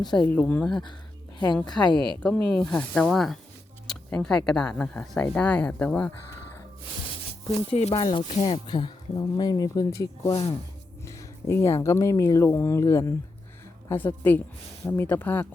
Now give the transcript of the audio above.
ใส่หลุมนะคะ แผงไข่ก็มีค่ะ แต่ว่า แผงไข่กระดาษนะคะ ใส่ได้ค่ะ แต่ว่า พื้นที่บ้านเราแคบค่ะ เราไม่มีพื้นที่กว้าง อีกอย่างก็ไม่มีโรงเรือน พลาสติกเรามีแต่ผ้า